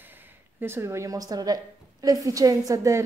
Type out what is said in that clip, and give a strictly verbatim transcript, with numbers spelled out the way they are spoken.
Adesso vi voglio mostrare l'efficienza del